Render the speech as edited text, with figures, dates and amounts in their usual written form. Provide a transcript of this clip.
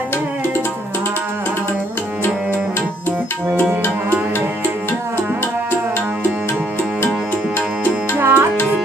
जाऊं, बलिहार जाऊं। जात।